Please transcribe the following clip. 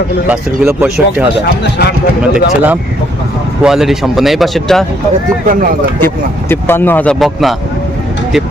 বাছুরগুলো 65,000। আমরা দেখছিলাম কোয়ালিটি সম্পন্ন। এই পাশেরটা 53,000। 53,000 বকনা।